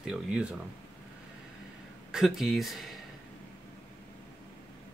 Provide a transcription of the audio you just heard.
Still using them. Cookies.